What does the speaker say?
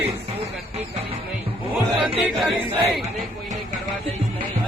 હું ગંદકી કરીશ નહીં. હું ગંદકી કરીશ નહીં. અને કોઈને કરવા દઈશ નહીં.